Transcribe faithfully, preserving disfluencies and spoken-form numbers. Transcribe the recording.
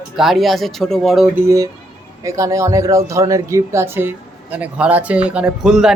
গাড়ি আছে ছোট বড় দিয়ে। এখানে অনেক ধরনের গিফট আছে। এখানে ঘর আছে, এখানে ফুলদানি।